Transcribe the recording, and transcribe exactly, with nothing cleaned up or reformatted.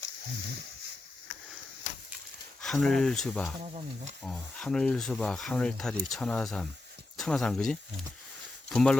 하늘수박, 천하삼인가? 어, 하늘수박, 하늘타리, 천하삼, 천하삼, 그지? 응. 분말로.